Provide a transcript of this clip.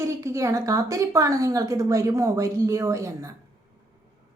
ഇരിക്കുകയാണ്, കാത്തിരിപ്പാണ് നിങ്ങൾക്കിത് വരുമോ വരില്ലയോ എന്ന്.